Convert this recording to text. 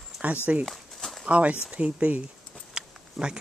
As the RSPB.